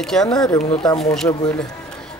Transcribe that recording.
Океанариум, но там мы уже были.